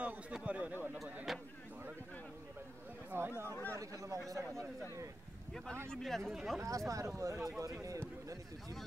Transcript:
उस्तै पऱ्यो भने भन्न खोजेको होइन, उनीहरूले खेल्न पाउँदैन भन्ने लास्टमा आएर गरे नि होइन नि त्यो।